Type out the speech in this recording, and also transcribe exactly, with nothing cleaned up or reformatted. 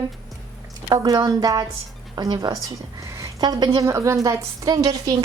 Oglądać. O, nie wyostrzy się. Teraz będziemy oglądać Stranger Things.